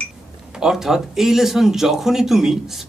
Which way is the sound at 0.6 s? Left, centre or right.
Centre.